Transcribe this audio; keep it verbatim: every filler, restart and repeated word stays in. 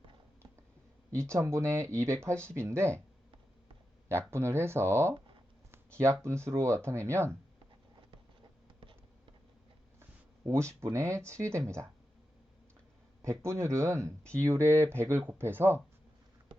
이천분의 이백팔십인데 약분을 해서 기약분수로 나타내면 오십분의 칠이 됩니다. 백분율은 비율에 백을 곱해서